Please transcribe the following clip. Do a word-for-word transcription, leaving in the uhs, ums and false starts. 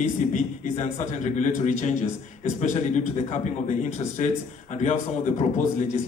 C B is uncertain regulatory changes, especially due to the capping of the interest rates, and we have some of the proposed legislation.